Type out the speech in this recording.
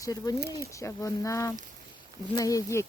Червоніюча, вона, в неї є.